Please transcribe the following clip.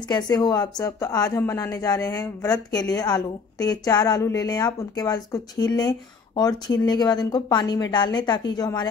कैसे हो आप सब। तो आज हम बनाने जा रहे हैं व्रत के लिए आलू। तो ये 4 आलू ले लें आप, उनके बाद इसको छील लें और छीलने के बाद इनको पानी में डाल लें ताकि जो हमारे